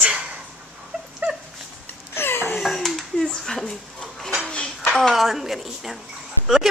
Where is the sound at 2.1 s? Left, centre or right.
Left.